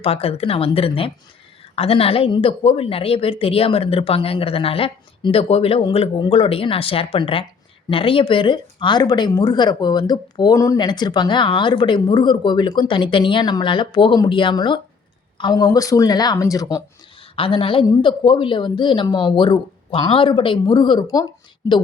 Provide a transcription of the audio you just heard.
பார்க்கறதுக்கு நான் வந்திருந்தேன். அதனால் இந்த கோவில் நிறைய பேர் தெரியாமல் இருந்திருப்பாங்கங்கிறதுனால இந்த கோவிலை உங்களோடையும் நான் ஷேர் பண்ணுறேன். நிறைய பேர் ஆறுபடை முருகரை வந்து போகணுன்னு நினச்சிருப்பாங்க. ஆறுபடை முருகர் கோவிலுக்கும் தனித்தனியாக நம்மளால் போக முடியாமலும் அவங்கவுங்க சூழ்நிலை அமைஞ்சிருக்கும். அதனால் இந்த கோவிலை வந்து நம்ம ஒரு ஆறுபடை முருகருக்கும் இந்த.